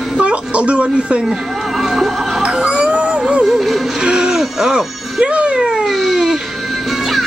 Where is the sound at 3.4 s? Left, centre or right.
Centre.